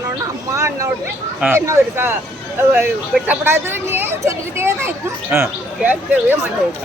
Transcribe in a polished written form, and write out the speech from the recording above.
அம்மா என்ன உடனே என்ன இருக்கா வெட்டப்படாதுன்னே சொல்லிக்கிட்டே தான் இருக்கும். கேட்கவே மாட்டேன்.